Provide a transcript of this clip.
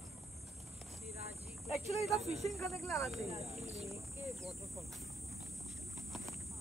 Actually इधर fishing करने के लिए आना चाहिए।